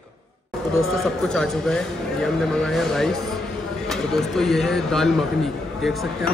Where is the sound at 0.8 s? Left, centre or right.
Centre.